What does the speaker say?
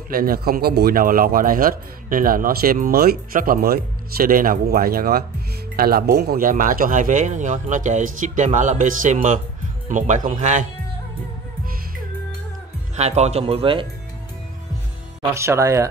Nên là không có bụi nào lọt vào đây hết, nên là nó sẽ mới, rất là mới. CD nào cũng vậy nha các bác. Hay là 4 con giải mã cho hai vế, nó chạy chip giải mã là BCM 1702, hai con cho mỗi vế. Sau đây.